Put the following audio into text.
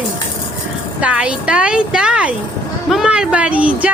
তাই তাই তাই মামার বাড়ি।